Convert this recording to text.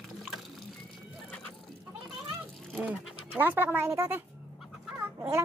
Lakas pala kumain ito, te. Ilang